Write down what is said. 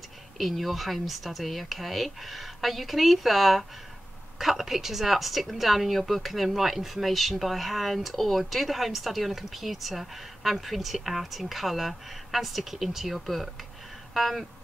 In your home study, okay? You can either cut the pictures out, stick them down in your book and then write information by hand, or do the home study on a computer and print it out in colour and stick it into your book.